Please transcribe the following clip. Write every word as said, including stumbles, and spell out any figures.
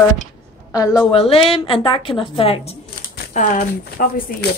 Uh, lower limb, and that can affect um, obviously your